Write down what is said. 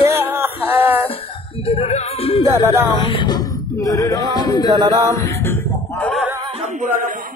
Dadadam. Dadadam.